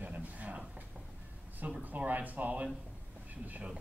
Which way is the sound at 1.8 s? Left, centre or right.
Right.